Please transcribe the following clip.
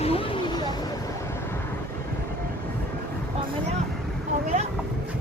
นู้นมีเรือ ออกมาแล้ว ออกมาแล้ว